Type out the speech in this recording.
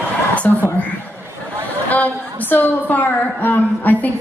So far. I think.